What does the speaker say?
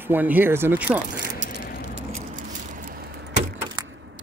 One here is in the trunk.